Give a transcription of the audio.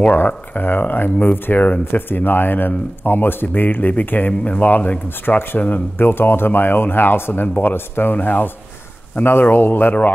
Work. I moved here in '59 and almost immediately became involved in construction and built onto my own house and then bought a stone house, another old Läderach